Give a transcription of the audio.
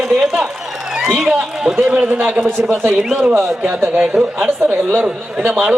ಅಂತ ಹೇಳ್ತಾ ಈಗ ಮುದ್ದೇಬಿಹಾಳದಿಂದ ಆಗಮಿಸಿರುವಂತಹ ಇನ್ನೋರ್ವ ಖ್ಯಾತ ಗಾಯಕರು ಆಡಿಸ್ತಾರೆ ಎಲ್ಲರೂ. ಇನ್ನ ಮಾಳು.